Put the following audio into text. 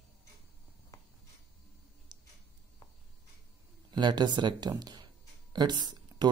Latus rectum. Its